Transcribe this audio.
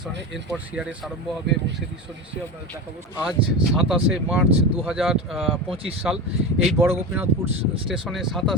এরপর সিআরএস আরম্ভ হবে এবং সে দৃশ্য নিশ্চয়ই আপনাদের দেখাবো। আজ 27শে মার্চ 2025 সাল এই বড় গোপীনাথপুর স্টেশনে 27।